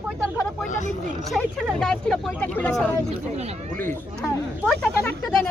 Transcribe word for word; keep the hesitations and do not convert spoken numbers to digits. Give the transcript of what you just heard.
পয়তার ঘরে পয়তা দিচ্ছি, সেই ছেলের গায়ে থেকে পয়তা খুলে সরাই দিচ্ছে। পুলিশ। হ্যাঁ, পয়তাটা রাখতে দেয় না।